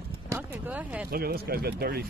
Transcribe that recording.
Okay, go ahead. Look at this guy's got dirty.